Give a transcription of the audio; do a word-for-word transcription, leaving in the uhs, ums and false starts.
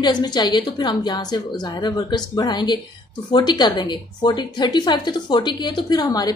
Days में चाहिए तो फिर हम यहाँ से ज़ाहिर वर्कर्स बढ़ाएंगे तो फोर्टी कर देंगे। Forty thirty five थे तो फोर्टी किए तो फिर हमारे।